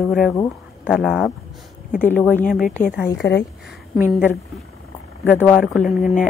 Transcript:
को तालाब इतने लुगाइयां बैठी है थाई करे मिंदर गद्वार खुलन।